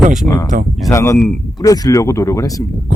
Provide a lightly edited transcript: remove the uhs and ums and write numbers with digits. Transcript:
10리터. 이상은 뿌려주려고 노력을 했습니다.